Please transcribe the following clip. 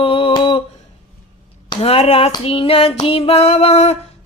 મારા શ્રીનાથજી બાવા.